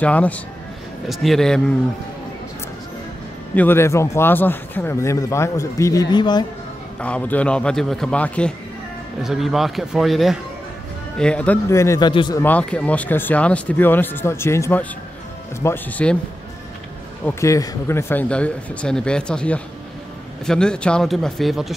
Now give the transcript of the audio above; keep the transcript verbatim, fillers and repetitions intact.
Cristianos. It's near um, near the Revlon Plaza. I can't remember the name of the bank. Was it B V B Bank? Ah, we'll do another video when we come back, eh? There's a wee market for you there. Uh, I didn't do any videos at the market in Los Cristianos, to be honest. It's not changed much. It's much the same. Okay, we're going to find out if it's any better here. If you're new to the channel, do me a favour, just